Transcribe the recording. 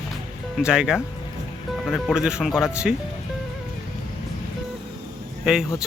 জায়গা আপনাদের পরিদর্শন করাচ্ছি। এই হচ্ছে।